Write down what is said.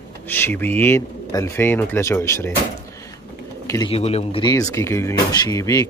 الشيبيين 2023، كاين اللي كيقول لهم gris، كاين اللي كيقول لهم شيبي.